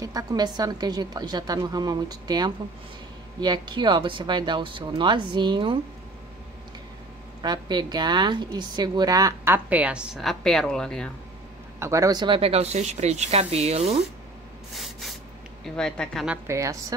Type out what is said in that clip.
Quem tá começando, quem já tá no ramo há muito tempo. E aqui, ó, você vai dar o seu nozinho pra pegar e segurar a peça, a pérola, né? Agora você vai pegar o seu spray de cabelo e vai tacar na peça.